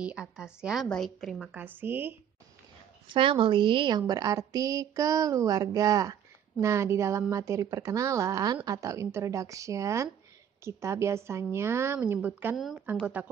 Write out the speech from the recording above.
Atas ya. Baik, terima kasih. Family yang berarti keluarga. Nah, di dalam materi perkenalan atau introduction, kita biasanya menyebutkan anggota.